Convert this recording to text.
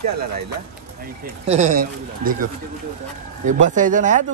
आला राहिला. देखो, हे बसायचं नाही.